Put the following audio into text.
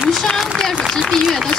无双》，第二首是《闭月》，都是。